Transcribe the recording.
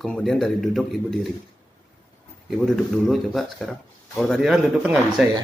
Kemudian dari duduk ibu diri. Ibu duduk dulu coba sekarang. Kalau tadi kan duduk kan nggak bisa ya.